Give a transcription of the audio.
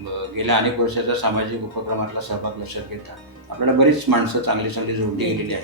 गेल्या अनेक वर्षाचा सामाजिक उपक्रमातला सहभाग लक्षात घेता आपल्याला बरीच माणसं चांगली चांगली जोडली गेलेली आहेत.